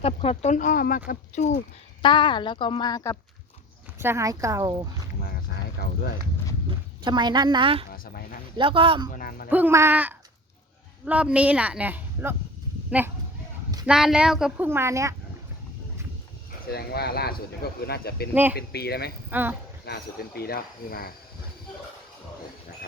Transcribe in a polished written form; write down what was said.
กับขอต้นอ้อมากับจู้ต้าแล้วก็มากับสหายเก่า มากับสายเก่าด้วย สมัยนั้นนะ มาสมัยนั้น แล้วก็ เมื่อนานมาแล้ว เพิ่งมารอบนี้น่ะ เนี่ยรอบเนี่ยนานแล้วก็เพิ่งมาเนี้ย แสดงว่าล่าสุดนี่ก็คือน่าจะเป็น เนี่ย เป็นปีได้ไหม เออ ล่าสุดเป็นปีแล้วที่มานะครับ